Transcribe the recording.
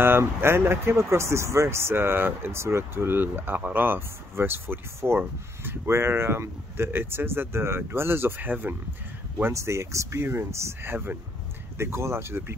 And I came across this verse in Surah Al-A'raf, verse 44, where it says that the dwellers of heaven, once they experience heaven, they call out to the people.